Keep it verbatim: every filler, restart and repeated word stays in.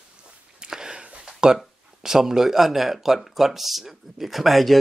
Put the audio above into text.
គាត់សុំលុយអត់គាត់គាត់ខ្មែរយើង។